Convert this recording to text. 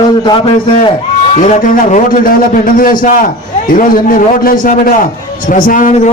రోజు టాప్ వేస్తే ఈ రకంగా రోడ్లు డెవలప్మెంట్ ఎందుకు చేసినా, ఈ రోజు ఎన్ని రోడ్లు వేసినా బిడ్డ శ్మశానానికి.